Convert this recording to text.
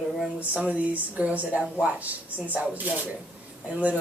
To run with some of these girls that I've watched since I was younger and little.